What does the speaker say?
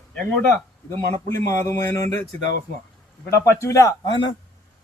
എങ്ങോട്ടാ? ഇത് മണപ്പുള്ളി മാധവമേനോന്റെ ചിതാഭസ്മ. ഇവിടെ പറ്റൂല. അതന്നെ.